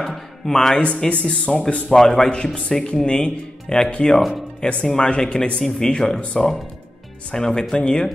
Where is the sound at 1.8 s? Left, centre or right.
Centre.